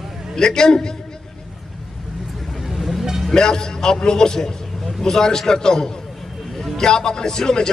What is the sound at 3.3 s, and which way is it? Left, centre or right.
A man's voice, left.